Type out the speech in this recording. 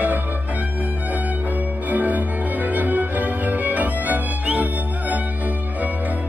(no speech)